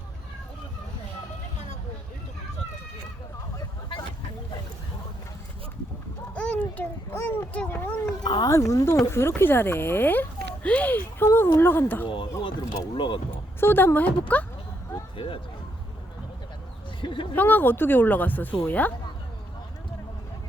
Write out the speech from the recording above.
운동, 운동, 운동. 아, 운동을 그렇게 잘해? 형아가 올라간다. 우와, 형아들은 막 올라간다. 수호도 한번 해볼까? 못해야지. 형아가 어떻게 올라갔어, 수호야?